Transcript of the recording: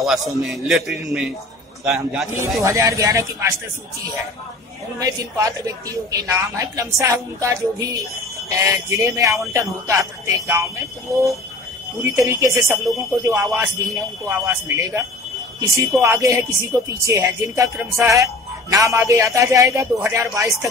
आवासों में, लेटरिन में हम जांच। 2011 की मास्टर सूची है, उनमें जिन पात्र व्यक्तियों के नाम है, क्रमशः उनका जो भी जिले में आवंटन होता है प्रत्येक गांव में, तो वो पूरी तरीके से सब लोगों को जो आवास विहीन है उनको आवास मिलेगा। किसी को आगे है, किसी को पीछे है, जिनका क्रमशः नाम आगे आता जाएगा 2022 तक।